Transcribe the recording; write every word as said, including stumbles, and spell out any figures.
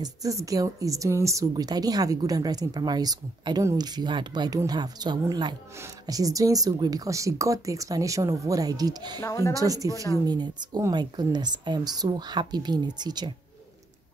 This girl is doing so great. I didn't have a good handwriting in primary school. I don't know if you had, but I don't have, so I won't lie. And she's doing so great because she got the explanation of what I did in just a few minutes. Oh my goodness, I am so happy being a teacher.